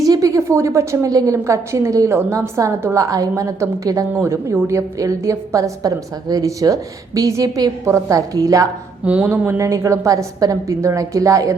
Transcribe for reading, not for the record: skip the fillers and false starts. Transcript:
BJPക്ക് ഭൂരിപക്ഷമില്ലെങ്കിലും കക്ഷി നിലയിൽ ഒന്നാം സ്ഥാനത്തുള്ള അയ്മനത്തും കിടങ്ങൂരും UDF LDF പരസ്പരം സഹകരിച്ച് BJPയെ പുറത്താക്കിയില്ല. മൂന്ന് മുന്നണികളും പരസ്പരം പിന്തുണയ്ക്കില്ല.